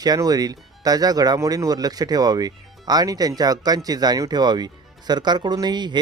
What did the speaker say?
विषयांवरील ताज्या घडामोडींवर लक्ष ठेवावे आणि त्यांच्या हक्कांची जाणीव ठेवावी. सरकारकडूनही हे.